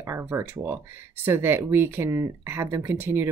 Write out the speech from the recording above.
Are virtual so that we can have them continue to